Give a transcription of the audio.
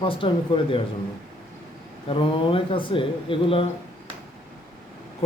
5টা আমি করে দেওয়ার জন্য, কারণ অনেক আছে এগুলা।